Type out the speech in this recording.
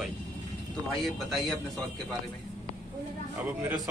तो भाई ये बताइए अपने शॉप के बारे में। अब मेरे।